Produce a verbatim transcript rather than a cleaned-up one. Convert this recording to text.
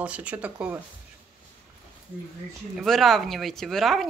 Что такого? Не кричи. Выравнивайте, выравнивайте.